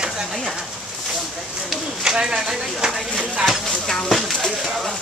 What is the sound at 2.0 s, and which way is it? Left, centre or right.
Speech, centre.